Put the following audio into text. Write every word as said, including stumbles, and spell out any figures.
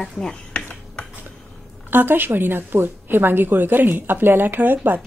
बातम्या. आकाशवाणी नागपूर, हेमांगी कुलकर्णी आपल्याला ठळक बातम्या.